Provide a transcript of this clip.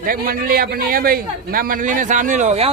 देख मंडली अपनी है भाई, मैं मंडली में शामिल हो गया।